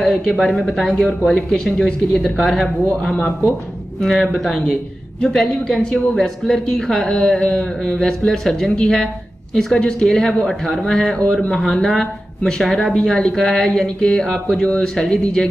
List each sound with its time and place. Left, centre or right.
0.0 s speech: centre
11.5 s speech: centre